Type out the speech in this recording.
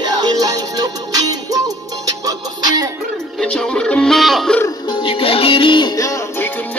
In life, no beginning. Fuck a friend. Bitch, I'm with the mob. You can't get in. We could.